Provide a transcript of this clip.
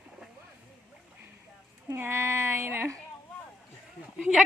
ง่ายนะ อย่า